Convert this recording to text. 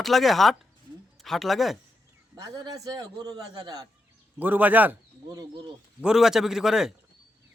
হাট লাগে? হাট, হাট লাগে? বাজার আছে, গরু বাজার হাট। গরু বাজার? গরু, গরু। গরু বাচ্চা বিক্রি করে?